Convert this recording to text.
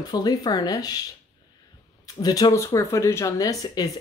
Fully furnished. The total square footage on this is